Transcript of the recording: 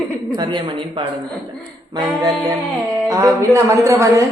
ಕರಿಯಮಣಿನ್ ಪಾಡೊಂದಿಲ್ಲ. ಮಂಗಲ್ಯಂ. ಆ ವಿನ್ನ ಮಂತ್ರ ಬನೆ.